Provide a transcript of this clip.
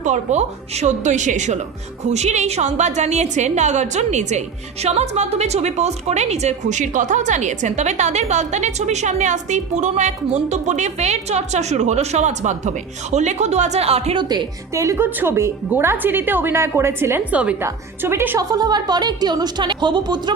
পর্ব সদ্যই শেষ হলো। খুশির এই সংবাদ জানিয়েছেন নাগার্জুন নিজেই। সমাজ মাধ্যমে ছবি পোস্ট করে নিজের খুশির কথাও জানিয়েছেন। তবে তাদের বাগদানের ছবি সামনে আসতেই পুরনো এক মন্তব্য নিয়ে ফের চর্চা শুরু হলো সমাজ মাধ্যমে। উল্লেখ্য, 2018-তে তেলুগু ছবি গোড়াচিরিতে অভিনয় করেছিলেন সবিতা। ছবিটি সফল হওয়ার পরে একটি অনুষ্ঠানে হবু পুত্র।